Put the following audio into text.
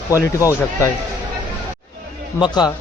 Quality पाहू शकताय. मका.